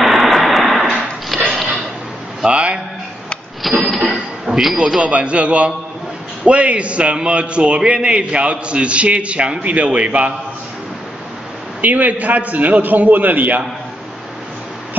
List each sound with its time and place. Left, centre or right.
0.0 s vehicle: centre
1.3 s sniff: centre
2.4 s a sound: right
3.8 s a sound: centre
4.7 s a man's voice: right
11.8 s a man's voice: right